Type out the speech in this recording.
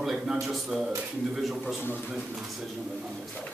Not just the individual person who's making the decision in the context.